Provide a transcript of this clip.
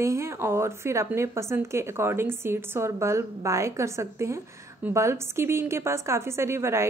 हैं और फिर अपने पसंद के अकॉर्डिंग सीड्स और बल्ब बाय कर सकते हैं। बल्ब्स की भी इनके पास काफ़ी सारी वैरायटी।